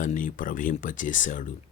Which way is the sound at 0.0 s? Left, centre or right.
Left.